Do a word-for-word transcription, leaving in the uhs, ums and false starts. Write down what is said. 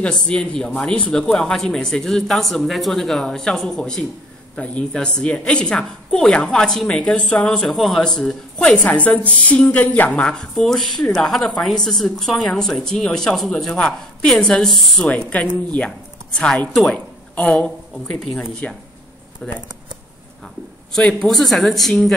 个实验题哦，马铃薯的过氧化氢酶实验，就是当时我们在做那个酵素活性的一个实验。A 选项，过氧化氢酶跟双氧水混合时会产生氢跟氧吗？不是啦，它的反应式是双氧水经由酵素的催化变成水跟氧才对哦。我们可以平衡一下，对不对？好，所以不是产生氢跟。